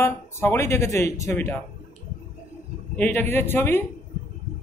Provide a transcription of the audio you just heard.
সকলেই দেখেছো এই ছবিটা। এইটা কিসের ছবি?